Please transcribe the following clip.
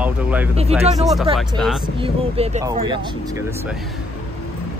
All over the place. If you don't know what Brett is, you will be a bit. Oh, we actually need to go this way.